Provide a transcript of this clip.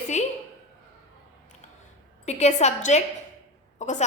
Pick a subject. ఒక.